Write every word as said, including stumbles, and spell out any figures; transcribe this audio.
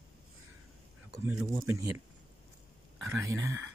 เราก็ไม่รู้ว่าเป็นเห็ด อะไรนะ